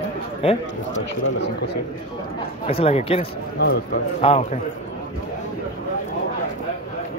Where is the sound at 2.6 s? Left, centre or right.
Left.